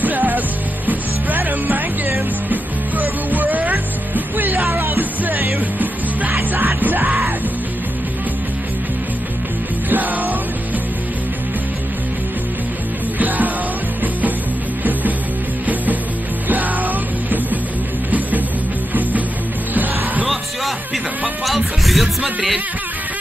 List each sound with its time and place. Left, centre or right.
0.0 s music: right
9.8 s music: right
16.4 s music: right
19.7 s music: right
21.5 s music: centre